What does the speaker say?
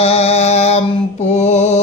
Sampun.